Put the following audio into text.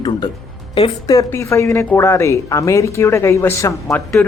F-35-നെ കൂടാതെ അമേരിക്കയുടെ കൈവശം മറ്റൊരു